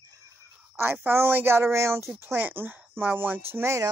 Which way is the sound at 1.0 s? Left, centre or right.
Right.